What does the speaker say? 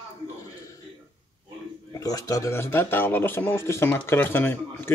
Tuosta otetaan, se taitaa olla tuossa mustissa makkarassa, niin.